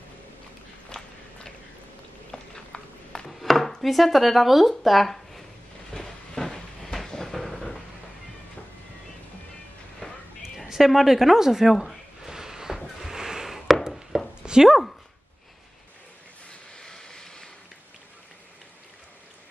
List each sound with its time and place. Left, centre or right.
2.3 s a sound: centre
3.3 s speech: centre
5.9 s train: centre
7.1 s vehicle: centre
10.0 s a sound: left
10.7 s speech: centre
11.7 s speech: centre
12.3 s a sound: centre
13.8 s chopping: centre
14.4 s a sound: centre
14.7 s speech: centre
16.4 s vehicle: centre